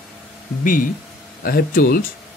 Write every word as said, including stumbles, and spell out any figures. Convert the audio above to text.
B, I have told.